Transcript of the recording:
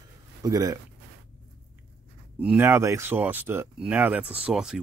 Look at that. Now they sauced up. Now that's a saucy